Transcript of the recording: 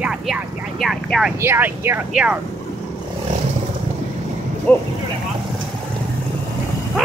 โอ้